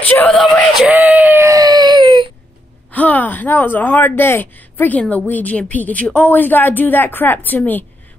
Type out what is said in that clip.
You, Luigi! Huh, that was a hard day. Freaking Luigi and Pikachu always gotta do that crap to me.